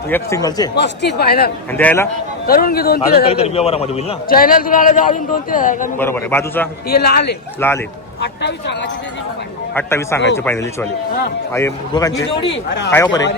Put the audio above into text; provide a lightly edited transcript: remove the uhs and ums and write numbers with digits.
एक सिंगलचे? 35 फायनल. आणि द्यायला? करून घे 2-3 हजार. अजून काहीतरी व्यवहारामध्ये होईल ना? चॅनल तुला आलं तर अजून 2-3 हजार कमी. बरोबर आहे. बाजूचा? हे लाल आहे. लाल आहे. 28 सांगायचे त्याची final. 28 सांगायचे फायनल वाले. हा. आहे दोघांचे? ही जोडी. काय ऑफर आहे?